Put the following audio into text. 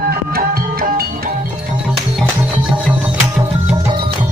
(no speech)